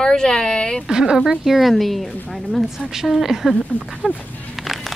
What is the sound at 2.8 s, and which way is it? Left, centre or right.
A woman's voice, centre.